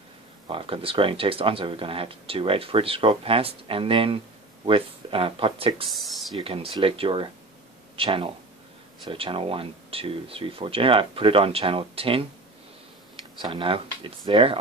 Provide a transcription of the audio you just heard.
Well, I've got the scrolling text on, so we're going to have to wait for it to scroll past. And then with Podtix, you can select your channel. So channel 1, 2, 3, 4. Generally, I put it on channel 10, so I know it's there.